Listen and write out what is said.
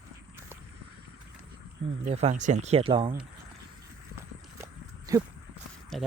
ได้ฟังเสียงเขียดร้อง ฮึบ